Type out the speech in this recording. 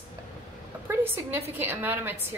A pretty significant amount of material.